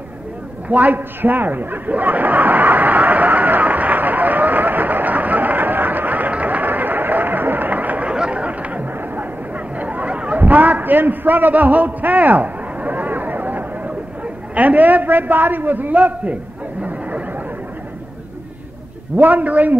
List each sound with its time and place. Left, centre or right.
0.7 s chuckle: right
8.1 s chatter: right
9.8 s a sound: right
14.5 s a man's voice: right
19.1 s a man's voice: right